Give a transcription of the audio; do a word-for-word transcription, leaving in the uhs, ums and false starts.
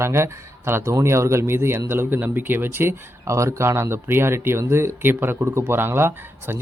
தல தோனி அவர்கள் மீது எந்த அளவுக்கு நம்பிக்கையை வச்சு அவருக்கான அந்த ப்ரியாரிட்டியை வந்து கீப்பரை கொடுக்க போகிறாங்களா? சஞ்சு.